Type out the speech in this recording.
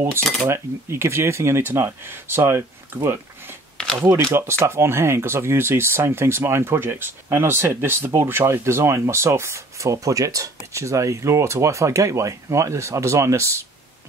Stuff like that. It gives you everything you need to know. So, good work. I've already got the stuff on hand because I've used these same things in my own projects. And as I said, this is the board which I designed myself for a project, which is a LoRa to Wi-Fi gateway. Right, I designed this.